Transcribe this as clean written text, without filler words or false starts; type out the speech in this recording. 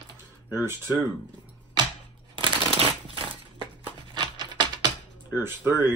Here's two. Here's three.